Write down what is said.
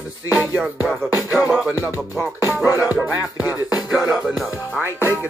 To see a young brother come up, another punk run up. You'll have to get his gun up enough. I ain't taking.